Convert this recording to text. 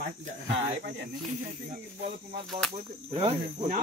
Aí vai dentro. Bola para um lado, bola para outro. Não.